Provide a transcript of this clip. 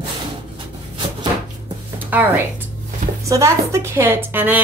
All right, so that's the kit, and